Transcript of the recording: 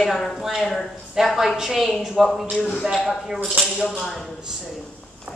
On our planter, that might change what we do back up here with our yield monitor to see.